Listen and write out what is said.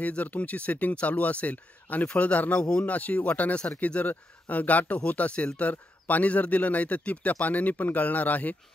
जर तुमची सेटिंग चालू असेल आणि फळधारणा होऊन अशी वाटाण्यासारखी जर गाठ होत असेल तर पाणी जर दिलं नाही तर ती त्या पाण्याने पण गळणार आहे.